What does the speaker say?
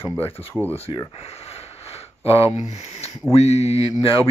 Come back to school this year. We now